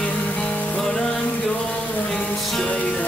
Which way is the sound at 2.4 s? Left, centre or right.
Centre.